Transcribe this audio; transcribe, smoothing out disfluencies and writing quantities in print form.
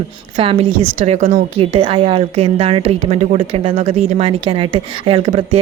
Family ഹിസ്റ്ററിയൊക്കെ നോക്കിയിട്ട് അയാൾക്ക് എന്താണ് ട്രീറ്റ്മെൻറ്റ് കൊടുക്കേണ്ടതെന്നൊക്കെ തീരുമാനിക്കാനായിട്ട് അയാൾക്ക് പ്രത്യേക.